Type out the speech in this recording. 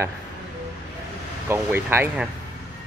Con quỳ thái ha.